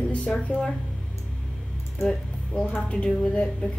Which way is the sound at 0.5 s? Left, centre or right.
Left.